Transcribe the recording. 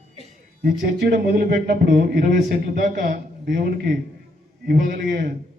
ఈ చర్చి మొదలుపెట్టినప్పుడు 20 సెంట్ల దాకా దేవునికి ఇవ్వగలిగే.